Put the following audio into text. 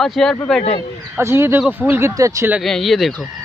Chair पे बैठे। अच्छा ये देखो फूल कितने अच्छे लगे हैं, ये देखो।